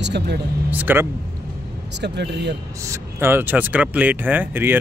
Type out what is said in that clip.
इसका प्लेट है। Scrub plate rear. अच्छा, स्क्रब प्लेट है रियर।